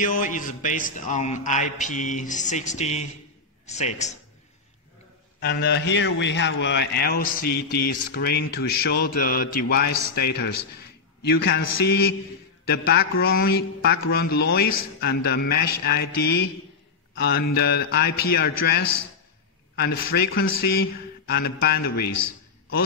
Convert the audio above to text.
Is based on IP66. And here we have a LCD screen to show the device status. You can see the background noise and the mesh ID and the IP address and frequency and bandwidth.